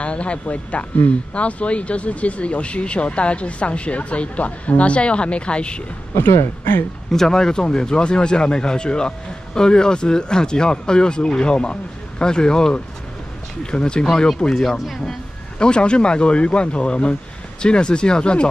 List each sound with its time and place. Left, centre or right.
0.0 s speech: left
6.1 s speech: left
7.1 s speech: centre
14.5 s speech: centre
15.6 s speech: left